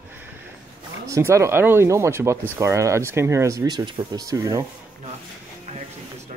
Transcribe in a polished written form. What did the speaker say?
Since I don't really know much about this car, I just came here as research purpose too, you know? No, I actually just started.